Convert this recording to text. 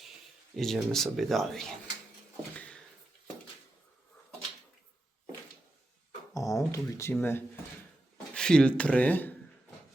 Idziemy sobie dalej. O, tu widzimy filtry.